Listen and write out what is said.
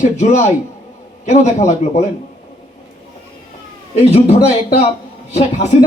জুলাই কেন দেখা লাগলো বলেন? এই যুদ্ধটা একটা শেখ হাসিনা।